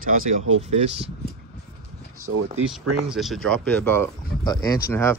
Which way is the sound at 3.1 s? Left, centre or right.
Centre.